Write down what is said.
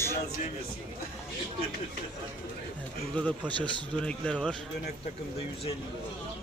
Evet, burada da paçasız dönekler var. Dönek takımda 150 lira.